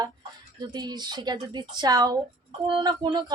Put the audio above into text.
যদি শিখা যদি চাও কোনো না কোনো।